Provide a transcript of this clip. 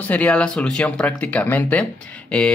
Sería la solución prácticamente.